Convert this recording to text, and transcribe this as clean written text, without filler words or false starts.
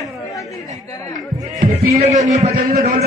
ये पीने के नहीं पता नहीं तो ढोल।